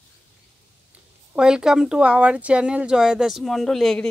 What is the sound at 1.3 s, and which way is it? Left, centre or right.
Speech, centre.